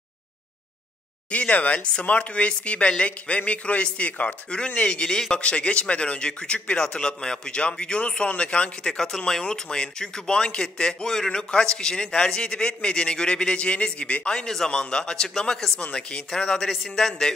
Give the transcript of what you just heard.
T-Level Smart USB bellek ve micro SD kart. Ürünle ilgili ilk bakışa geçmeden önce küçük bir hatırlatma yapacağım. Videonun sonundaki ankete katılmayı unutmayın. Çünkü bu ankette bu ürünü kaç kişinin tercih edip etmediğini görebileceğiniz gibi aynı zamanda açıklama kısmındaki internet adresinden de